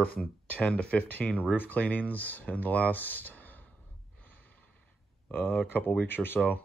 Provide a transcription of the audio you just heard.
From 10 to 15 roof cleanings in the last couple weeks or so.